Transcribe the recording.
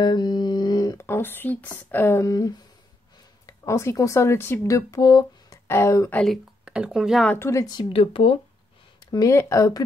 Ensuite, en ce qui concerne le type de peau, elle convient à tous les types de peau, mais plus